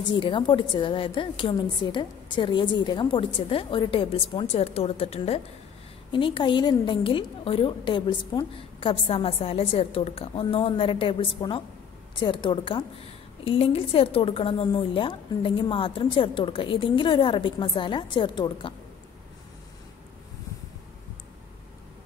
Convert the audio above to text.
ജീരകം പൊടിച്ചത്, അതായത് ക്യൂമിൻ സീഡ് ചെറിയ ജീരകം പൊടിച്ചത് 1 ടേബിൾ സ്പൂൺ ചേർത്ത് കൊടുത്തിട്ടുണ്ട്. ഇനി കയ്യിലുണ്ടെങ്കിൽ 1 ടേബിൾ സ്പൂൺ കബ്സ മസാല ചേർത്ത് കൊടുക്കാം. 1-1.5 ടേബിൾ സ്പൂണോ ചേർത്ത് കൊടുക്കാം. ഇല്ലെങ്കിൽ ചേർത്ത് കൊടുക്കണമെന്നൊന്നുമില്ല, ഉണ്ടെങ്കിൽ മാത്രം ചേർത്ത് കൊടുക്കുക. ഏതെങ്കിലും ഒരു അറബിക് മസാല ചേർത്ത് കൊടുക്കാം.